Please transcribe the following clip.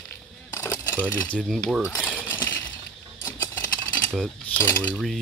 But it didn't work. But so we